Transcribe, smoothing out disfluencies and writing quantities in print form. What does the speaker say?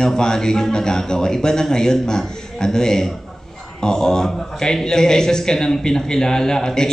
Value yung nagagawa. Iba na ngayon, ma, ano eh. Oo. Kahit ilang beses ka nang pinakilala at